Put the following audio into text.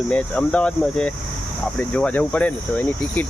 Match અમદાવાદમાં છે, આપણે જોવા જવું પડે ને, તો એની ટિકિટ.